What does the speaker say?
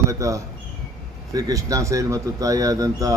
ದಿವಂಗತ ಶ್ರೀಕೃಷ್ಣ ಸೈಲ್ ಮತ್ತು ತಾಯಿಯಾದಂಥ.